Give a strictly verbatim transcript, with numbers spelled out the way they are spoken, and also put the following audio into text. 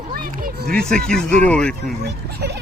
Дивіться, який здоровий кузня.